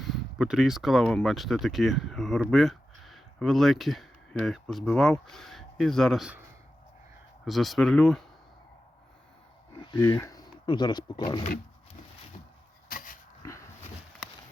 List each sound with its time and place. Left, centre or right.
0.0 s speech: centre
7.4 s speech: centre
9.9 s speech: centre
12.9 s dog: left